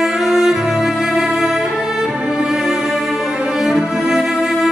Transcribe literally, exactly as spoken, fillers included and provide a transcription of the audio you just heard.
(no speech)